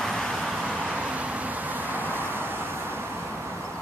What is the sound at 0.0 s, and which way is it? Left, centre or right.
Vehicle, centre.